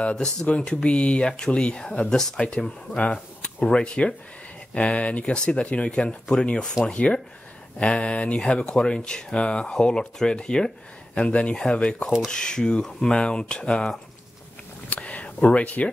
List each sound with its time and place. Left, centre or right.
0.0 s speech: centre
3.0 s a sound: centre
3.6 s speech: centre
14.9 s speech: left